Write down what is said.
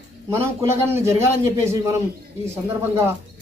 మనం కులగణన జరగాలని చెప్పేసి మనం ఈ సందర్భంగా.